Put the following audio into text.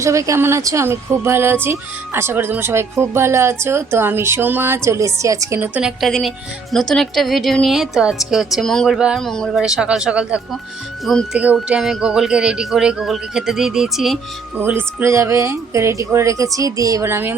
সবাই কেমন আছো? আমি খুব ভালো আছি। আশা করি তোমরা সবাই খুব ভালো আছো। তো আমি সোমা চলে এসেছি আজকে নতুন একটা দিনে নতুন একটা ভিডিও নিয়ে। তো আজকে হচ্ছে মঙ্গলবার। মঙ্গলবারে সকাল সকাল দেখো ঘুম থেকে উঠে আমি গোগলকে রেডি করে গোগলকে খেতে দিয়ে দিয়েছি। গোগল স্কুলে যাবে, রেডি করে রেখেছি। দিয়ে এবার আমি